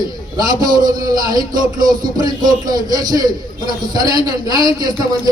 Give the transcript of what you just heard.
రాబో రోజులలో హైకోర్టులో, సుప్రీంకోర్టులో వేసి మనకు సరైన న్యాయం చేస్తామని.